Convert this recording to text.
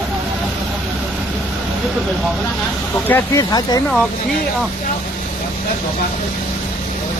แก๊สพิษหายใจไม่ออกชี้เอา